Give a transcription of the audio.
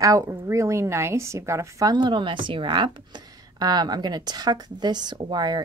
Out really nice. You've got a fun little messy wrap. I'm going to tuck this wire